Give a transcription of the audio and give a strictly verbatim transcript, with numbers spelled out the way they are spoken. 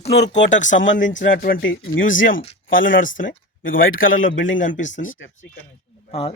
ఉట్నూరు కోటకు సంబంధించినటువంటి మ్యూజియం పనులు నడుస్తున్నాయి. మీకు వైట్ కలర్లో బిల్డింగ్ కనిపిస్తుంది. ఆ,